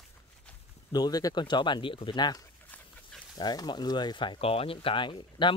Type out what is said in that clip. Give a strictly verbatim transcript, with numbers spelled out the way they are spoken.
Đối với cái con chó bản địa của Việt Nam. Đấy, mọi người phải có những cái đam.